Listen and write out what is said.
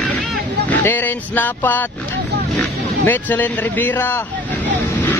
Terence Napat, Michelin Rivera.